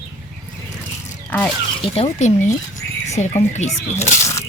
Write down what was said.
আর এটাও তেমনি সেরকম ক্রিস্পি হয়েছে।